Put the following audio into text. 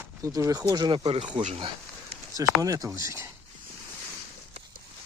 Тут уже хожена, перехожена. Це ж монета лежить.